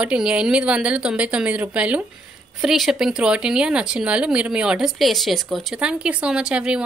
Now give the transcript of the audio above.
India 899 రూపాయలు, free shipping throughout India. నచ్చిన వాళ్ళు మీరు మీ ఆర్డర్స్ ప్లేస్ చేసుకోవచ్చు. Thank you so much everyone.